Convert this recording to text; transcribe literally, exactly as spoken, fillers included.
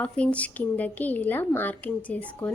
Half inch కిందకి ఇలా marking చేసుకొని.